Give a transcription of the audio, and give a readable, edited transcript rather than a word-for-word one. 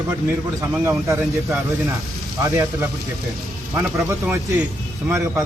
పాటు మీరు కూడా సమంగా ఉంటారని చెప్పి ఆ రోజున పాదయాత్రలప్పుడు చెప్పారు. మన ప్రభుత్వం వచ్చి సుమారుగా